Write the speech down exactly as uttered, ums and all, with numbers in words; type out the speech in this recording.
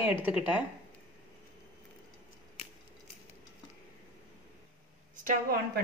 எடுத்துக்கிட்டேன். Stove on பண்ணி.